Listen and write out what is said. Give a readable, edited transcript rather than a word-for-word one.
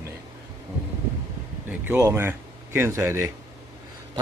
ね、今日はお前、検査やで。